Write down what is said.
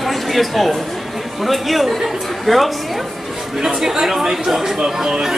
23 years old. What about you, girls? We don't make jokes about clothing.